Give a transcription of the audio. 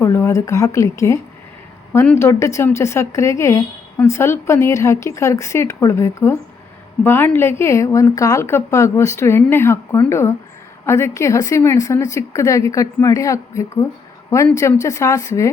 ಅದಕ್ಕೆ ಹಾಕಲಿಕ್ಕೆ ಒಂದು ದೊಡ್ಡ ಚಮಚ ಸಕ್ಕರೆಗೆ ಒಂದು ಸ್ವಲ್ಪ ನೀರು ಹಾಕಿ ಕರಗಿಸಿ ಇಟ್ಕೊಳ್ಬೇಕು. ಬಾಣಲೆಗೆ ಒಂದು ಕಾಲು ಕಪ್ ಆಗುವಷ್ಟು ಎಣ್ಣೆ ಹಾಕ್ಕೊಂಡು ಅದಕ್ಕೆ ಹಸಿಮೆಣಸನ್ನು ಚಿಕ್ಕದಾಗಿ ಕಟ್ ಮಾಡಿ ಹಾಕಬೇಕು. ಒಂದು ಚಮಚ ಸಾಸಿವೆ.